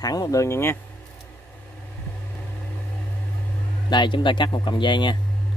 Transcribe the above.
Thẳng một đường nha. Đây chúng ta cắt một cọng dây nha.